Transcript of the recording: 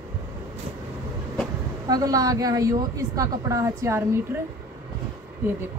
अगला आ गया है यो, इसका कपड़ा है 4 मीटर। ये देखो।